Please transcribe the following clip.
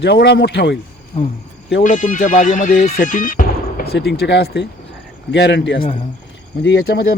जेवढा मोठा होईल तेवढं तुमच्या बागेमध्ये सेटिंगचे काय असते, गॅरंटी असते. म्हणजे याच्यामध्ये.